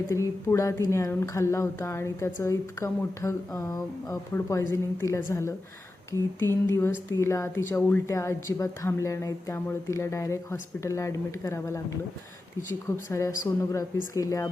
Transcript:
काहीतरी पुडा तिने आणून खाल्ला होता आणि त्याचं इतकं मोठं फूड पॉयझनिंग तिला झालं की 3 दिवस तिला तिच्या उलट्या अजिबात थांबल्या नाहीत. त्यामुळे तिला डायरेक्ट हॉस्पिटलला ॲडमिट करावं लागलं. तिची खूप साऱ्या सोनोग्राफीज केल्या.